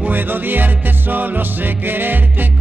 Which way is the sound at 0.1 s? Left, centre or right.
Right.